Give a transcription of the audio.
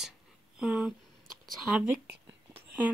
It's Havoc.